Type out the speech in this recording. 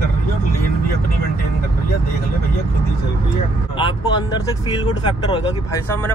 कर रही है और लेन भी अपनी मेंटेन कर रही है। देख ले भैया खुद ही चल रही है। आपको अंदर से feel good factor होगा कि भाई साहब मैंने।